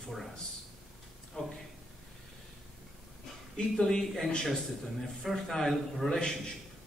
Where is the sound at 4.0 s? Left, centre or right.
Centre.